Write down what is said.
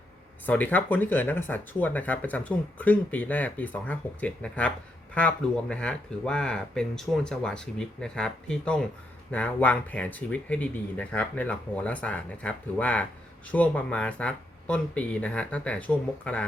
สวัสดีครับคนที่เกิดนักษัตริย์ชวดนะครับประจำช่วงครึ่งปีแรกปี 2567 นะครับภาพรวมนะฮะถือว่าเป็นช่วงจังหวะชีวิตนะครับที่ต้องนะวางแผนชีวิตให้ดีๆนะครับในหลักโหราศาสตร์นะครับถือว่าช่วงประมาณสักต้นปีนะฮะตั้งแต่ช่วงมกรา